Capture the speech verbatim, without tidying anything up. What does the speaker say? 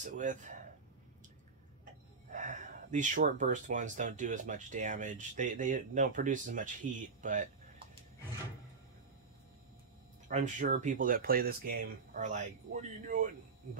It with. These short burst ones don't do as much damage. They, they don't produce as much heat, but I'm sure people that play this game are like, what are you doing?